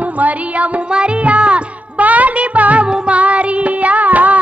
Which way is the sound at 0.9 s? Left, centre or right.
Right.